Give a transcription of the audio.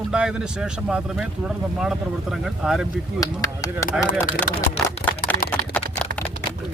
ഉണ്ടായതിനു ശേഷം മാത്രമേ തുടർ നിർമ്മാണ പ്രവർത്തനങ്ങൾ ആരംഭിക്കൂ എന്നും ഹൈവേ അധികൃതർ.